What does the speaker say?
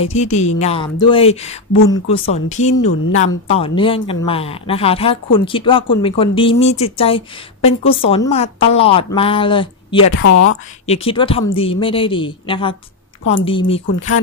ที่ดีงามด้วยบุญกุศลที่หนุนนำต่อเนื่องกันมานะคะถ้าคุณคิดว่าคุณเป็นคนดีมีจิตใจเป็นกุศลมาตลอดมาเลยอย่าท้ออย่าคิดว่าทำดีไม่ได้ดีนะคะความดีมีคุณค่า